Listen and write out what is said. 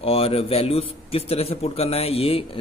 और वैल्यूज किस तरह से पुट करना है ये।